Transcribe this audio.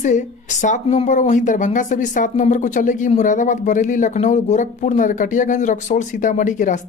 से 7 नवंबर, वहीं दरभंगा से भी 7 नवंबर को चलेगी मुरादाबाद, बरेली, लखनऊ, गोरखपुर, नरकटियागंज, रक्सौल, सीतामढ़ी के रास्ते।